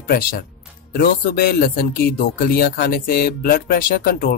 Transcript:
Pressure. रोज सुबह लहसुन की 2 कलियां खाने से blood pressure control.